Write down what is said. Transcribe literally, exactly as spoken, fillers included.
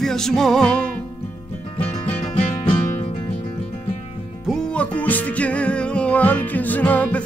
Βιασμό που ακούστηκε ο Άλκης να πεθαίνει.